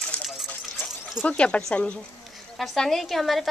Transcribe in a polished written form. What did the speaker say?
उनको क्या परेशानी है? परेशानी है कि हमारे।